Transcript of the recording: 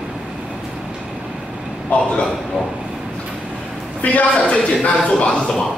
哦，这个哦，Free oxide 最简单的做法是什么？